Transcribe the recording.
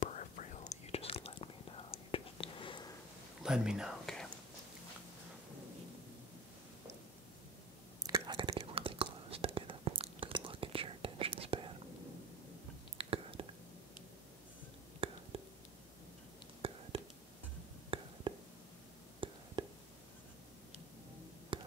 Peripheral, you just let me know. You just let me know, okay? I gotta get really close to get a good look at your attention span. Good. Good. Good. Good. Good.